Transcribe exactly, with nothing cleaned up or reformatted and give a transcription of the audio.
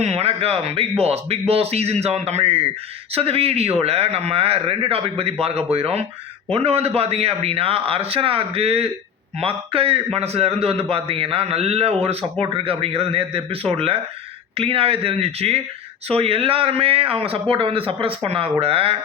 வணக்கம். Bigg Boss Bigg Boss season seven Tamil. So இந்த வீடியோவில் நம்ம ரெண்டு டாபிக் பற்றி பார்க்க போயிடும். ஒன்று வந்து பார்த்தீங்க அப்படின்னா, அர்ச்சனாவுக்கு மக்கள் மனசுலேருந்து வந்து பார்த்தீங்கன்னா நல்ல ஒரு சப்போர்ட் இருக்குது அப்படிங்கிறது நேற்று எபிசோடில் க்ளீனாகவே தெரிஞ்சிச்சு. ஸோ எல்லாருமே அவங்க சப்போர்ட்டை வந்து சப்ரஸ் பண்ணால் கூட.